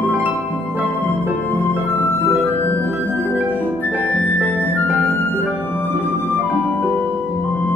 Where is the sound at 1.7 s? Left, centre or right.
Right.